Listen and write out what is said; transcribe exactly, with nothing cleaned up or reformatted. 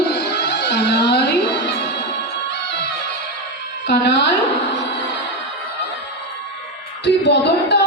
কানাই, কানাই, তুই বদনটা।